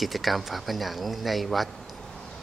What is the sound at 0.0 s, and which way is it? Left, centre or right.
Speech, centre.